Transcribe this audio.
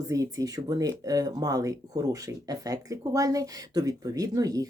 Позиції, щоб вони мали хороший ефект лікувальний, то відповідно їх.